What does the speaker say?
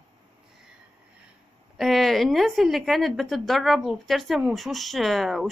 الناس اللي كانت بتتدرب وبترسم وشوش.